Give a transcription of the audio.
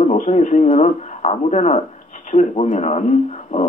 노선이 있으면은 아무데나 시추를 해보면은.